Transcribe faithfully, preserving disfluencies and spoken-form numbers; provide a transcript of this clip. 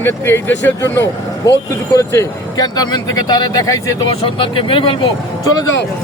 নেত্রী এই দেশের জন্য বহুত কিছু করেছে। ক্যান্টনমেন্ট থেকে তারা দেখাইছে, তোমার সন্তানকে মেরে ফেলবো, চলে যাও।